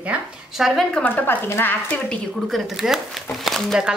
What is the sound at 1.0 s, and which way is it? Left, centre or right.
Speech, left.